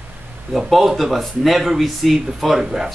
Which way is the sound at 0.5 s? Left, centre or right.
Centre.